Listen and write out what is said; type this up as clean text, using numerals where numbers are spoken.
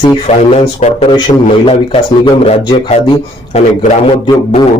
Finance corporation, મહિલા વિકાસ નિગમ, રાજ્ય ખાદી અને ગ્રામોદ્યોગ બોર્ડ.